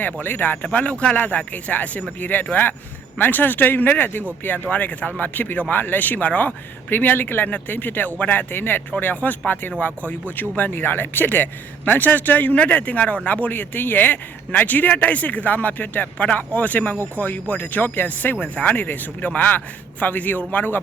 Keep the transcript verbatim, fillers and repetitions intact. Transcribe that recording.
ပေါ့လေဒါတပတ်လောက်ခလာသာကိစ္စအဆင်မပြေတဲ့အတွက် Manchester United အသင်းကိုပြန်သွားတဲ့ကစားသမားဖြစ်ပြီးတော့မှလက်ရှိမှာတော့ Premier League ကလပ်နှစ်သင်းဖြစ်တဲ့ Overton အသင်းနဲ့ Tottenham Hotspur အသင်းတို့ကခေါ်ယူဖို့ကြိုးပမ်းနေတာလည်းဖြစ်တယ်။ Manchester United အသင်းကတော့ Napoli အသင်းရဲ့ Nigeria တိုက်စစ်ကစားသမားဖြစ်တဲ့ Victor Osimhen ကိုခေါ်ယူဖို့တကြောပြန်စိတ်ဝင်စားနေတယ်ဆိုပြီးတော့မှ Fabrizio Romano က